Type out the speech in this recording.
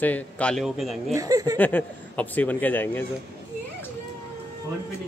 से काले होके जाएंगे, हपसी बन के जाएंगे सर।